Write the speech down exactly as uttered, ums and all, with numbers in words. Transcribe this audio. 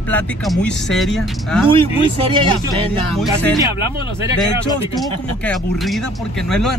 Plática muy seria, ¿ah? Muy, muy seria y amena. Muy seria. Casi ni hablamos de lo seria que era la De hecho, plática. Estuvo como que aburrida porque no es lo